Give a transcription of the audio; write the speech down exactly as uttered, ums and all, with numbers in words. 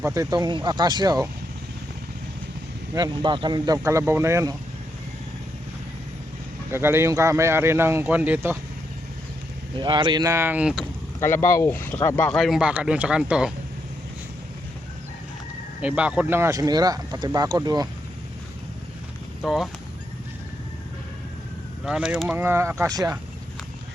Pati itong akasya oh. Yan, baka ng kalabaw na yan oh. Gagaling yung ka- may-ari ng kuwan dito. May-ari ng kalabaw. Saka baka yung baka doon sa kanto. May bakod na nga sinira. Pati bakod oh. Ito oh. Wala na yung mga akasya.